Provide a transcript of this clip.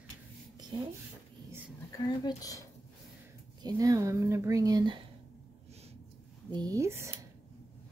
Okay, these in the garbage. Okay, now I'm going to bring in these.